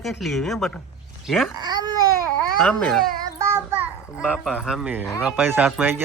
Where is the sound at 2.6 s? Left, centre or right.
Centre.